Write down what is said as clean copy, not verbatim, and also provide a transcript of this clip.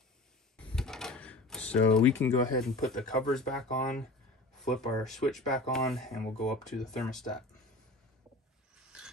So we can go ahead and put the covers back on, flip our switch back on, and we'll go up to the thermostat.